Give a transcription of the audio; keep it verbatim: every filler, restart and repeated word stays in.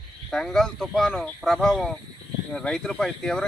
Fengal తుఫాను ప్రభావం రైతులపై తీవ్రంగా.